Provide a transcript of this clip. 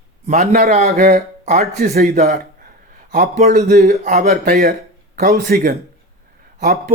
மன்னராக ஆட்சி செய்தார். அப்பொழுது அவர் பெயர் கௌசிகன்.